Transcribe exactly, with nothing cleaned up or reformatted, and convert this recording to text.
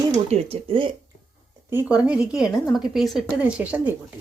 തീ കൂട്ടി വെച്ചിട്ട്, ഇത് തീ കുറഞ്ഞിരിക്കുകയാണ്. നമുക്ക് പീസ് ഇട്ടതിന് ശേഷം തീ കൂട്ടി.